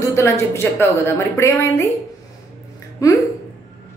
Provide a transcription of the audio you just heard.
దూతలు అని చెప్పి చెప్పావు కదా, మరి ఇప్పుడు ఏమైంది?